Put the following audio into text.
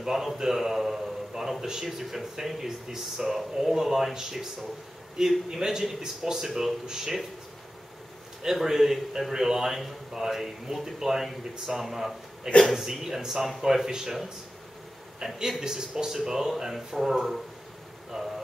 One of the shifts you can think is this all-line shift. So imagine it is possible to shift every line by multiplying with some x and z and some coefficients. And if this is possible, and for